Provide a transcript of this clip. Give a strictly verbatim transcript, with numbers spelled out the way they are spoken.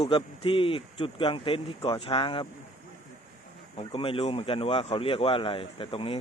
อยู่กับที่จุดกลางเต็นท์ที่เกาะช้างครับ ผมก็ไม่รู้เหมือนกันว่าเขาเรียกว่าอะไร แต่ตรงนี้